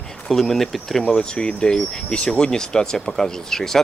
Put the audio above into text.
Коли ми не підтримали цю ідею. І сьогодні ситуація показує, 60.